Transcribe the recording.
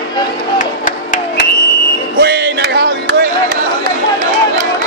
Buena, Gaby, buena, Gaby.